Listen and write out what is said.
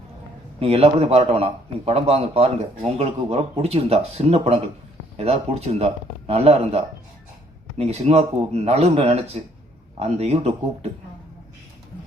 நீங்கள் எல்லா படத்தையும் பாராட்ட வேணாம். நீங்கள் படம் பாருங்கள். உங்களுக்கு ஒரு பிடிச்சிருந்தா, சின்ன படங்கள் ஏதாவது பிடிச்சிருந்தா, நல்லா இருந்தா, நீங்கள் சினிமாவுக்கு நல்லதுன்ற நினச்சி அந்த யூனிட்டை கூப்பிட்டு.